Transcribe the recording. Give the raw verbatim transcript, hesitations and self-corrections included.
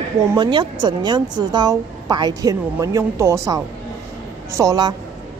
我们要怎样知道白天我们用多少 solar？